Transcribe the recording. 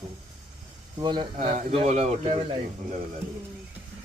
ഇതുപോലെ. ഇതുപോലെ ലെവലായി. ലെവലായി.